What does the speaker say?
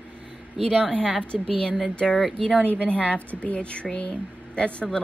You don't have to be in the dirt. You don't even have to be a tree. That's a little